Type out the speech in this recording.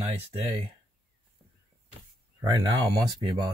Nice day. Right now it must be about